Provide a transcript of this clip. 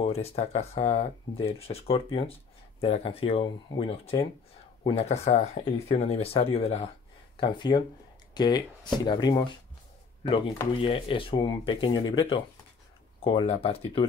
Por esta caja de los Scorpions de la canción Wind of Change, una caja edición aniversario de la canción que, si la abrimos, lo que incluye es un pequeño libreto con la partitura.